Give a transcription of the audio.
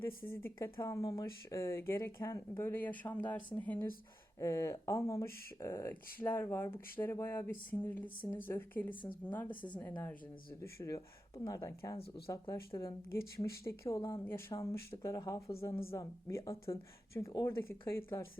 De sizi dikkate almamış, gereken böyle yaşam dersini henüz almamış kişiler var. Bu kişilere bayağı bir sinirlisiniz, öfkelisiniz. Bunlar da sizin enerjinizi düşürüyor. Bunlardan kendinizi uzaklaştırın. Geçmişteki olan yaşanmışlıkları hafızanızdan bir atın. Çünkü oradaki kayıtlar